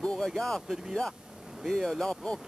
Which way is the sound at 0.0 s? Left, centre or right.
Centre.